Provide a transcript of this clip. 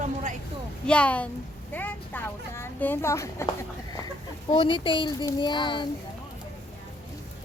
Mura ito. Yan. 10,000. 10,000. Ponytail din yan.